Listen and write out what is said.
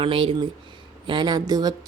ആയിരുന്നു. ഞാനത്.